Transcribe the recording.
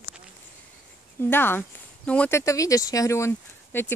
Да, ну вот это видишь, я говорю, он эти.